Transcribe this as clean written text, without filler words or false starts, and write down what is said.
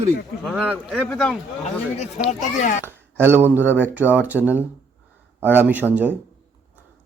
Hello বন্ধুরা, back to our channel. আর আমি সঞ্জয়।